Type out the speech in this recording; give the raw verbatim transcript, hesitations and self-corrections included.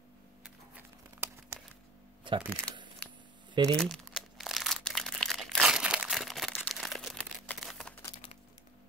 Tapu Fini.